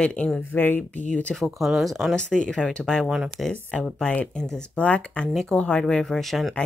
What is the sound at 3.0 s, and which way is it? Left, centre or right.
Speech, centre.